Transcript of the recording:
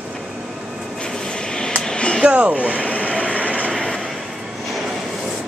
Go!